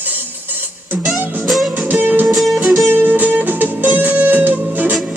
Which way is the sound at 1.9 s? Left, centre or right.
Right.